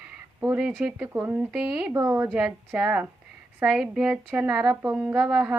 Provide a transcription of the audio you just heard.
Purujit Kunti భోజచ్చ శైబ్యచ్చ నరపుంగవః.